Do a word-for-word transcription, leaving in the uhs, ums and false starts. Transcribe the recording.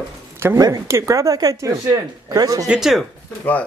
Come here. Get, grab that guy too. Christian. Christian, you too. What?